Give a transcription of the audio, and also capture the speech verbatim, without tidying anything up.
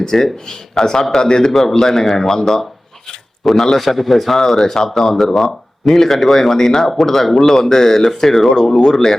இருந்துச்சு. அது சாப்பிட்டு அந்த எதிர்பார்ப்பில் தான் நாங்கள் இங்கே வந்தோம். ஒரு நல்ல சாட்டிஸ்ஃபேக்ஷனான ஒரு ஷாப் தான் வந்திருக்கோம். நீங்களும் கண்டிப்பாக இங்கே வந்தீங்கன்னா கூட்டத்தாக்கு உள்ளே வந்து left side road உள்ள ஊரில்.